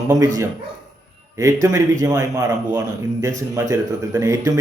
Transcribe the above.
വമ്പൻ വിജയം, ഏറ്റവും വലിയ വിജയമായി മാറാൻ പോവാണ്. ഇന്ത്യൻ സിനിമാ ചരിത്രത്തിൽ തന്നെ ഏറ്റവും.